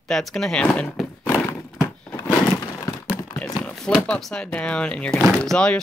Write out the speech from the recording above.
That's going to happen. It's going to flip upside down and you're going to lose all your